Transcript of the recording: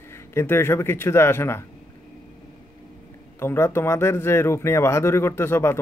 কিন্তু এসবে কিচ্ছু যায় আসে না। তোমরা তোমাদের যে রূপ নিয়ে বাহাদুরি করতেছো বা।